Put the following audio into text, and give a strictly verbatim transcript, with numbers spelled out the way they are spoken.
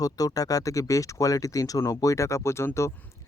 সত্তর টাকা থেকে বেস্ট কোয়ালিটি তিনশো নব্বই টাকা পর্যন্ত।